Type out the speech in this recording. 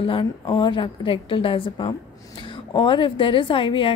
or rectal diazepam, or if there is IV